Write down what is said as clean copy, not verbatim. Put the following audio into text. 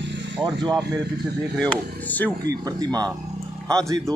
और जो आप मेरे पीछे देख रहे हो शिव की प्रतिमा, हाँ जी।